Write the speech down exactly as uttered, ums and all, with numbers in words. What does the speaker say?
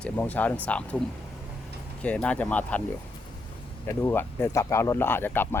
เจ็ดโมงเช้าถึงสามทุ่มโอเค น่าจะมาทันอยู่ เดี๋ยวดูก่อนเดี๋ยวกลับไปเอารถแล้วอาจจะกลับมา